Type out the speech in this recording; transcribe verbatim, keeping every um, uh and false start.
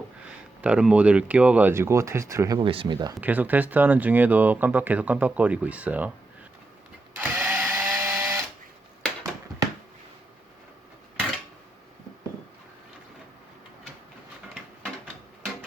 다른 모델을 끼워 가지고 테스트를 해보겠습니다. 계속 테스트하는 중에도 깜빡 계속 깜빡거리고 있어요.